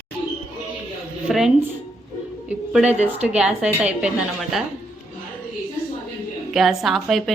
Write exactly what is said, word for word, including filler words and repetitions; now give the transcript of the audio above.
Friends, ఇప్పుడే just gas అయితే అయిపోయింది అనమాట. గ్యాస్ ఆఫ్ అయిపోయింది.